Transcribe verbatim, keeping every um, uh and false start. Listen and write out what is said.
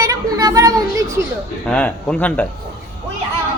এটা কোনাপাড়া মন্দির ছিল। হ্যাঁ, কোনখানটায়? ওই।